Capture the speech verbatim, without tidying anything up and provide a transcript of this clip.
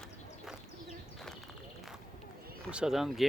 Bursa'dan.